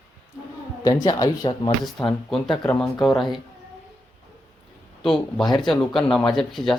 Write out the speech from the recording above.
त्यांच्या आयुष्यात माझं स्थान कोणत्या क्रमांकावर आहे? तो बाहेरच्या लोकांना माझ्यापेक्षा जास्त.